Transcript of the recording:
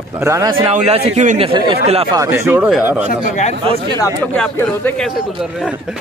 राना सनाउल्लाह से क्यों इख्तिलाफात हैं? छोड़ो यार, राना। बगैर फौज के राब्तों के आपके रोजे कैसे गुजर रहे हैं?